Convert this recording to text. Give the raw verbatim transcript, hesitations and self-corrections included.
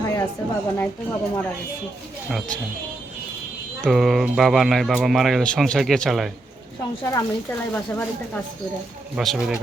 ভাই আছে, বাবা নাই তো, বাবা মারা গেছে। আচ্ছা, তো বাবা নাই, বাবা মারা গেছে, সংসার কে চালায়? সংসার আমি চালাই, বাসা বাড়িতে কাজ করে। বাসা বাড়িতে।